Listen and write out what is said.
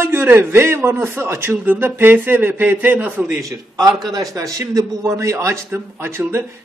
Göre V vanası açıldığında PS ve PT nasıl değişir? Arkadaşlar şimdi bu vanayı açtım. Açıldı.